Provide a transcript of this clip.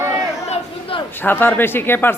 সাঁতার বেশি কে পারছে?